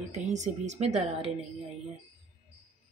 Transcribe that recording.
कहीं से भी इसमें दरारें नहीं आई हैं।